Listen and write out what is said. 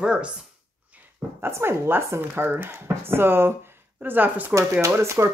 Reverse. That's my lesson card. So what is that for Scorpio? What does Scorpio